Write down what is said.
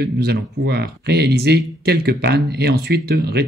Nous allons pouvoir réaliser quelques pannes et ensuite